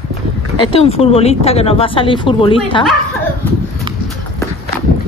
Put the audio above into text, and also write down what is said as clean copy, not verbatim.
Este es un futbolista que nos va a salir futbolista.